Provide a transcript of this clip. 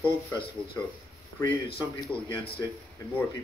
Folk Festival took, created some people against it and more people.